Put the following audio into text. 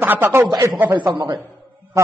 Xataa qowl daciif qof haysaad noqeen.